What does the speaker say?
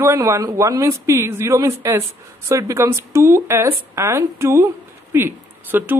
and 1, 1 means P, 0 means S. So it becomes 2S and 2P. So 2